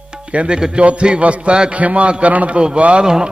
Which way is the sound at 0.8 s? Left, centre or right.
Right.